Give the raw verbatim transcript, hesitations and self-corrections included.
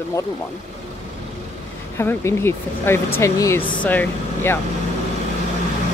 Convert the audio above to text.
The modern one. Haven't been here for over ten years, so yeah.